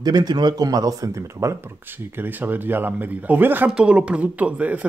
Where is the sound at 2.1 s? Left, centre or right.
Right.